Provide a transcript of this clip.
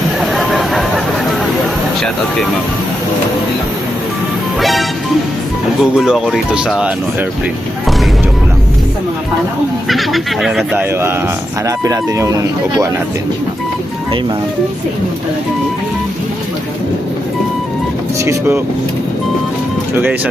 Shout out kay ma'am. Magugulo ako rito sa ano, airplane. Joke lang. Sa mga panauhin. Ano na tayo, hanapin natin yung upuan natin. Hey, ma'am. Kung sa inyong palagay ay hindi magagawa. Excuse po. So guys,